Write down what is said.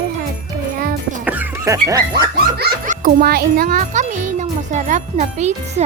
Hat Kayaba. Kumain na nga kami ng masarap na pizza.